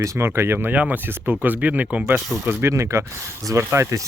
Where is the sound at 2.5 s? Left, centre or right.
Right.